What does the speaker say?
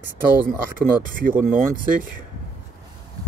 6894.